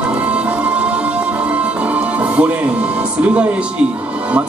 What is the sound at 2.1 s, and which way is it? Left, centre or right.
Music, right.